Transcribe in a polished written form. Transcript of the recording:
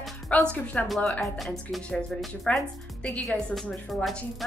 Or on the description down below or at the end screen, share this video with your friends. Thank you guys so, so much for watching.